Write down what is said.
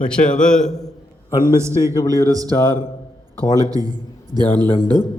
പക്ഷേ അത് അൺമിസ്റ്റേക്കബിളി ഒരു സ്റ്റാർ ക്വാളിറ്റി ധ്യാനിലുണ്ട്.